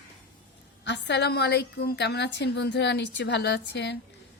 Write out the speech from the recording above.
আসসালামু আলাইকুম, কেমন আছেন বন্ধুরা? নিশ্চয়ই ভালো আছেন।